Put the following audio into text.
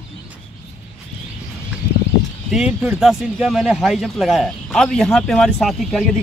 3 feet 10 inch का मैंने high jump लगाया है। अब यहाँ पे हमारे साथी करके।